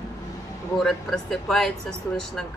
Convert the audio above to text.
Город просыпается, слышно,